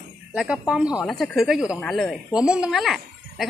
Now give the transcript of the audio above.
แล้วก็ป้อมหอราชคฤห์ก็อยู่ตรงนั้นเลย หัวมุมตรงนั้นแหละ